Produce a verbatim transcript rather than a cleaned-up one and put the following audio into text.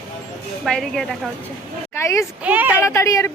বাইরে গিয়ে দেখা হচ্ছে। গাইস, খুব তাড়াতাড়ি এর।